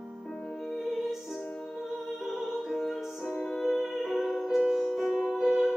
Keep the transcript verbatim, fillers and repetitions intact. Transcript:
Is so concealed.